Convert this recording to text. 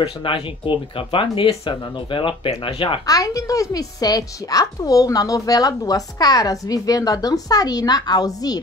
Personagem cômica Vanessa na novela Pé na Jaca. Ainda em 2007, atuou na novela Duas Caras, vivendo a dançarina Alzira.